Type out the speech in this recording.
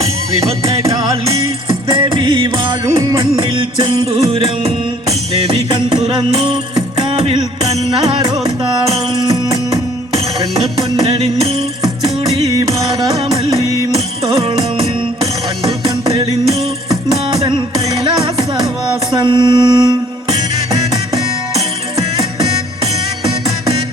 ശ്രീഭദ്രകാളി ദേവി വാഴും മണ്ണിൽ ചെമ്പൂരം. ദേവി കൺ തുറന്നു കാവിൽ തന്നാരോ താളം. പെണ്ണ് പൊന്നണിഞ്ഞു ചൂടി വാടാമല്ലി മുത്തോളം. കണ്ടു കൺ തെളിഞ്ഞു നാഥൻ കൈലാസവാസൻ.